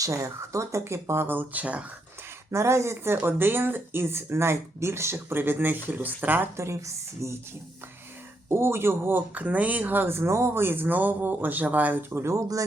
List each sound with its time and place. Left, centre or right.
0.0 s speech: right
2.5 s speech: right
6.6 s speech: right
8.4 s speech: right
12.1 s speech: right